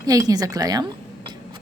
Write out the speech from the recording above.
Ja ich nie zaklejam.